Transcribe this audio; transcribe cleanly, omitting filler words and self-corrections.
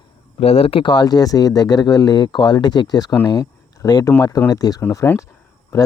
బ్రదర్కి కాల్ చేసి దగ్గరికి వెళ్ళి క్వాలిటీ చెక్ చేసుకొని రేటు మాట్లాడుకుని తీసుకోండి ఫ్రెండ్స్.